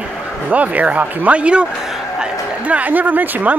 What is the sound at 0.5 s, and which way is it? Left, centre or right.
Speech, right.